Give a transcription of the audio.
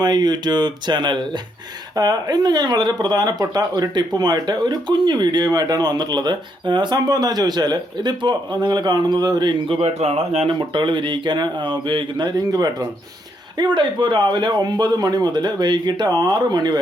My YouTube channel. ഇന്ന് ഞാൻ വളരെ പ്രധാനപ്പെട്ട ഒരു ടിപ്പുമായിട്ട് ഒരു കുഞ്ഞു വീഡിയോയുമായിട്ടാണ് വന്നിട്ടുള്ളത്. സംഭവം എന്താണെന്ന് ചോദിച്ചാൽ, ഇതിപ്പോൾ നിങ്ങൾ കാണുന്നത് ഒരു ഇൻക്യുബേറ്ററാണ്. ഞാൻ മുട്ടകൾ വിരിയിക്കാൻ ഉപയോഗിക്കുന്ന ഒരു ഇൻക്യുബേറ്ററാണ്. ഇവിടെ ഇപ്പോൾ രാവിലെ 9 മണി മുതൽ വൈകിട്ട് 6 മണി.